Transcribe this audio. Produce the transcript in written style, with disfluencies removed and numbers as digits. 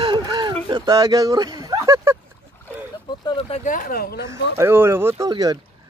Nataga ko rin. Naputol ang taga, no? Kulambo. Ay, oh, naputol yun.